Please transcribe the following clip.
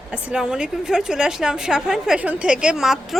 আসসালামু আলাইকুম স্যার, চলে আসলাম সাফাইন ফ্যাশন থেকে। মাত্র